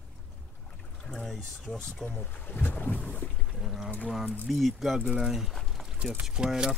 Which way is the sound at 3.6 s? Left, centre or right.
Centre.